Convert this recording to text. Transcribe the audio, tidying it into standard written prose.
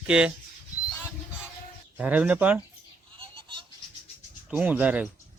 કે ધારાવીને પણ તું ધારાવ.